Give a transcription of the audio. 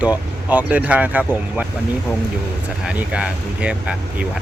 ก็ออกเดินทางครับผมวันนี้คงอยู่สถานีกลางกรุงเทพอภิวัฒน์